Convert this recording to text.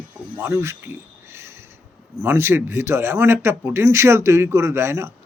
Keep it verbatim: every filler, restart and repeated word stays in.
মানুষকে, মানুষের ভিতর এমন একটা পোটেনশিয়াল তৈরি করে দেয় না।